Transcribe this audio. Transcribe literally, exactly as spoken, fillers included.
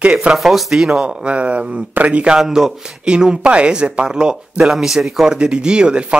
Che Fra Faustino, ehm, predicando in un paese, parlò della misericordia di Dio, del fatto